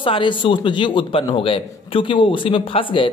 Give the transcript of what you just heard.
सारे सूक्ष्म जीव उत्पन्न हो गए, क्योंकि वो उसी में फंस गए।